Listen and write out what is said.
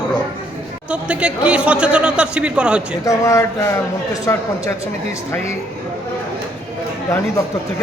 তরফ থেকে কি সচেতনতার শিবির করা হচ্ছে? এটা আমার মন্তেশ্বর পঞ্চায়েত সমিতির স্থায়ী প্রাণী দপ্তর থেকে।